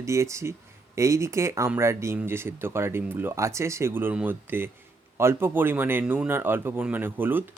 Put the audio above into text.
দিয়েছি। এই দিকে আমরা ডিম যে সেদ্ধ করা ডিমগুলো আছে সেগুলোর মধ্যে অল্প পরিমাণে নুন আর অল্প পরিমাণে হলুদ।